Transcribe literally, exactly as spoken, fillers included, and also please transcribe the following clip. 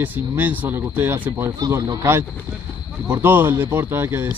Es inmenso lo que ustedes hacen por el fútbol local y por todo el deporte, hay que decir.